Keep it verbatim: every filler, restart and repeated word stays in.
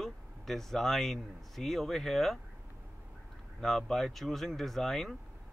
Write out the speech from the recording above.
Design. See over here. Now by choosing design,